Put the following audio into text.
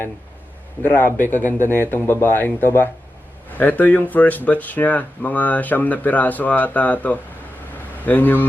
Grabe kaganda na itong babaeng to ba. Ito yung first batch niya, mga 9 na piraso ata to. Yan yung